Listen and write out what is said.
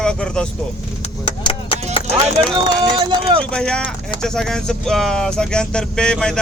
करत असतो. भैया ह्याच्या सगळ्यांतर्फे मैदान.